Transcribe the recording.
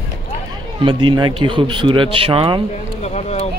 Medina की खूबसूरत शाम।